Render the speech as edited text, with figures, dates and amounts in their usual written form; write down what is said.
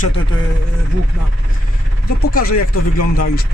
Te włókna. No pokażę, jak to wygląda już.